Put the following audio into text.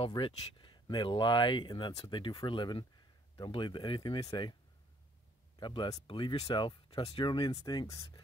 Rich, and they lie, and that's what they do for a living. Don't believe anything they say. God bless. Believe yourself. Trust your own instincts.